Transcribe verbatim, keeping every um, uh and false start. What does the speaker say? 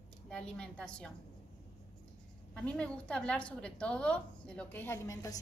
La alimentación. A mí me gusta hablar sobre todo de lo que es alimentación.